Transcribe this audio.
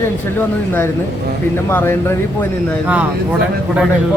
ജംഗ്ഷനിൽ വന്ന് നിന്നായിരുന്നു. പിന്നെ മറൈൻ ഡ്രൈവിൽ പോയി നിന്നായിരുന്നു.